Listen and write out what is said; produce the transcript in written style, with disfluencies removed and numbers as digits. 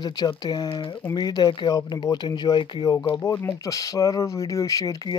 चाहते हैं। उम्मीद है कि आपने बहुत एंजॉय किया होगा। बहुत मुख्तसर वीडियो शेयर किया।